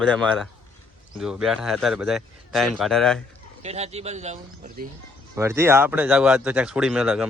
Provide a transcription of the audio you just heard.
બધા મારા જો બેઠા અત્યારે બધા ટાઈમ કાઢા રહ્યા. વર્ધી આપણે જાવ આજ તો ક્યાંક છોડી મેલા ગમે.